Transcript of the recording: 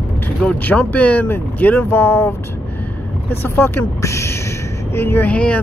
To go jump in and get involved. It's a fucking psh in your hand.